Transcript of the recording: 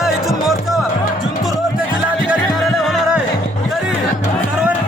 इथून मोर्चा जिंतूर रोड ते जिल्हाधिकारी कार्यालय होणार आहे. तरी सर्वांनी.